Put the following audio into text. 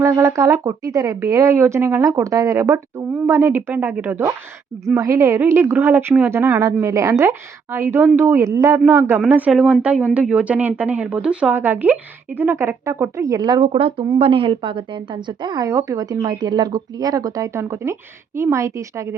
ಕಾಲ ಕೊಟ್ಟಿದ್ದಾರೆ, ಬೇರೆ ಯೋಜನೆಗಳನ್ನ ಕೊಡ್ತಾ ಇದ್ದಾರೆ. ಬಟ್ ತುಂಬಾ ಡಿಪೆಂಡ್ ಆಗಿರೋದು ಮಹಿಳೆಯರು ಇಲ್ಲಿ ಗೃಹಲಕ್ಷ್ಮಿ ಯೋಜನೆ ಹಣದ ಮೇಲೆ. ಅಂದರೆ ಇದೊಂದು ಎಲ್ಲರನ್ನ ಗಮನ ಸೆಳೆಯುವಂಥ ಈ ಒಂದು ಯೋಜನೆ ಅಂತಲೇ ಹೇಳ್ಬೋದು. ಸೊ ಹಾಗಾಗಿ ಇದನ್ನು ಕರೆಕ್ಟಾಗಿ ಕೊಟ್ಟರೆ ಎಲ್ಲರಿಗೂ ಕೂಡ ತುಂಬಾ ಹೆಲ್ಪ್ ಆಗುತ್ತೆ ಅಂತ ಅನಿಸುತ್ತೆ. I hope ಇವತ್ತಿನ ಮಾಹಿತಿ ಎಲ್ಲರಿಗೂ ಕ್ಲಿಯರಾಗಿ ಗೊತ್ತಾಯಿತು ಅನ್ಕೋತೀನಿ. ಈ ಮಾಹಿತಿ ಇಷ್ಟ ಆಗಿದೆ.